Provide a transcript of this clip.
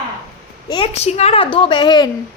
এক সিঙ্গারা দো বেহেন।